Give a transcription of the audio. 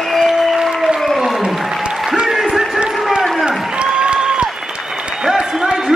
Ladies and gentlemen, that's my